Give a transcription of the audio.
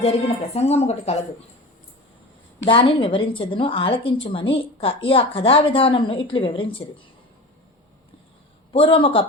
జరిగిన ప్రసంగం ఒకటి కలదు. దానిని వివరించదును, ఆలకించుమని ఈ కథా విధానంను ఇట్లు వివరించదు. పూర్వం ఒక